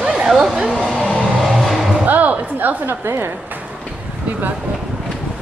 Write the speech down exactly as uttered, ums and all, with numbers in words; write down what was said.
An elephant? Oh, it's an elephant up there. Be back up.